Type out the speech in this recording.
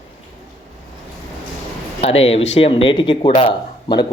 అనే విషయం నేటికి కూడా మనకు.